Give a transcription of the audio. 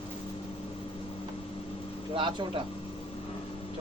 আঁচলটা।